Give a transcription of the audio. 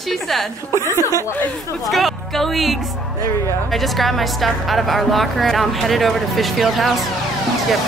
She said. Let's go. Go Eags. There we go. I just grabbed my stuff out of our locker room. Now I'm headed over to Fish Fieldhouse to get